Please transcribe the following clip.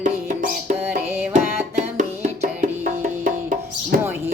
બોલીને કરે વાત મીઠડી. મોહી.